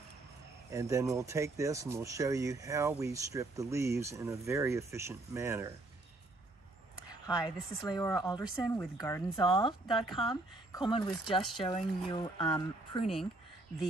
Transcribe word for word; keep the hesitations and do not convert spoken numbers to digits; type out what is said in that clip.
And then we'll take this and we'll show you how we strip the leaves in a very efficient manner. Hi, this is Leora Alderson with Gardens All dot com. Coleman was just showing you um, pruning the